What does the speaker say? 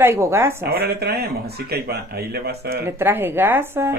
Traigo gasas. Ahora le traemos, así que ahí le va a estar. Le traje gasas.